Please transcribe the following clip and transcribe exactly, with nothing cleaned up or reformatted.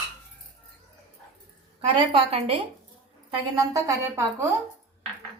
కరివేపాకు అండి, తగినంత కరివేపాకు.